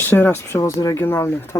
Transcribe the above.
Jeszcze raz przewozy regionalne. Tam.